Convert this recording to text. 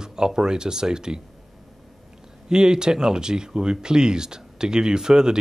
Operator safety. EA Technology will be pleased to give you further